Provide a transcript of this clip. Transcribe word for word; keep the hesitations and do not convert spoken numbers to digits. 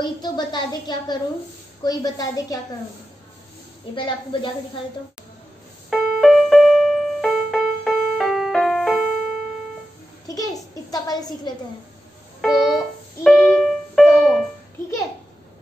कोई तो बता दे क्या करूं, कोई बता दे क्या करूं। ये पहले आपको बजा के दिखा देता हूँ, ठीक है। इतना पहले सीख लेते हैं। कोई तो, ठीक है।